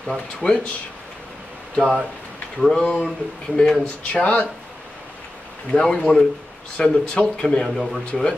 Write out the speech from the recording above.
Dot Twitch dot drone commands chat. And now we want to send the tilt command over to it.